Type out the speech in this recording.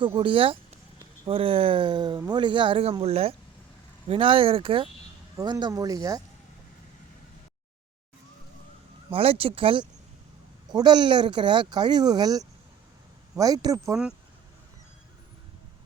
கூடிய ஒரு மூலிகை அருகம்புல். விநாயகருக்கு உகந்த மூலிகை. மலச்சிக்கல், குடலில் இருக்கிற கழிவுகள், வயிற்றுப்புண்.